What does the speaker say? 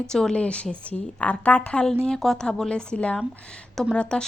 চলে এসেছি। আর কাঁঠাল নিয়ে কথা বলেছিলাম, তোমরা তো।